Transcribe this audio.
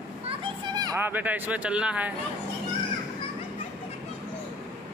हाँ बेटा इसमें चलना है।